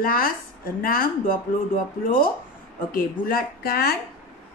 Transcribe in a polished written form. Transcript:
6 2020. Okey, bulatkan.